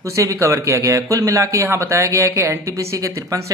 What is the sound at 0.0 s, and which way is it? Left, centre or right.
Speech, right.